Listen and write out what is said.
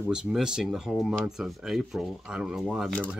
Was missing the whole month of April. I don't know why. I've never